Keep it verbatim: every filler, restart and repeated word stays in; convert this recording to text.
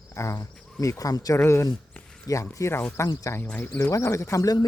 มีความเจริญอย่างที่เราตั้งใจไว้ หรือว่าเราจะทำเรื่อง